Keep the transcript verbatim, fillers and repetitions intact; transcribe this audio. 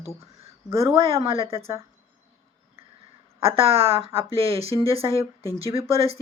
गर्व आहे आम्हाला त्याचा. आता आपले शिंदेसाहेब, त्यांची बी परिस्थिती.